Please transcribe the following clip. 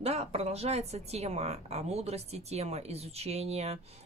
Да, продолжается тема о мудрости, тема изучения.